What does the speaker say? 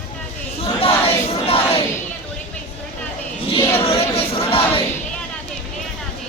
சுரண்டாதே, சுரண்டாதே. உழைப்பை சுரண்டாதே. விளையாடாதே, விளையாடாதே.